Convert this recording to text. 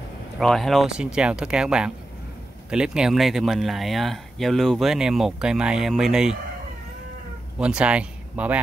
Rồi, hello, xin chào tất cả các bạn. Clip ngày hôm nay thì mình lại giao lưu với anh em một cây mai mini bonsai bảo ban.